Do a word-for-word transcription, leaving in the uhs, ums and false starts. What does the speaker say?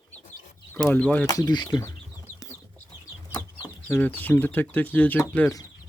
Galiba hepsi düştü. Evet, şimdi tek tek yiyecekler.